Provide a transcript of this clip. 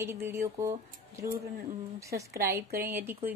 मेरी वीडियो को ज़रूर सब्सक्राइब करें। यदि कोई।